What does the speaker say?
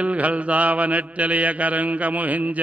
தாவனெட்டலிய கருங்கமுகிஞ்ச.